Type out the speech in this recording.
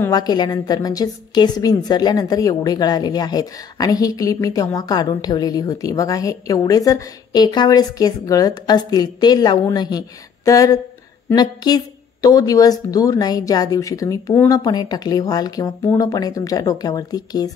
कंगवा केल्यानंतर म्हणजेच केस विंचरल्यानंतर एवढे गळालेले आहेत आणि ही क्लिप मी तेव्हा काढून ठेवलेली होती. बघा, हे एवढे जर एका वेळेस केस गळत असतील ते लावूनही तर नक्कीच तो दिवस दूर नाही ज्या दिवशी तुम्ही पूर्णपणे टकले व्हाल किंवा पूर्णपणे तुमच्या डोक्यावरती केस.